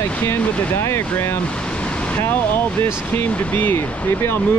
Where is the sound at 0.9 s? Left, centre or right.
Left.